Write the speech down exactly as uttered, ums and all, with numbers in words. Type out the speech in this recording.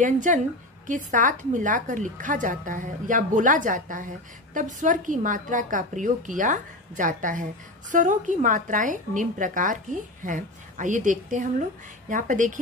व्यंजन के साथ मिलाकर लिखा जाता है या बोला जाता है तब स्वर की मात्रा का प्रयोग किया जाता है। स्वरों की मात्राएं निम्न प्रकार की हैं। आइए देखते हैं हम लोग। यहाँ पर देखिए।